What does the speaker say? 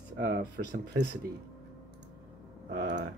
For simplicity.